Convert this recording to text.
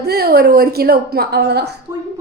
ஒரு 1 கிலோ உப்புமா, அவ்வளோதான்.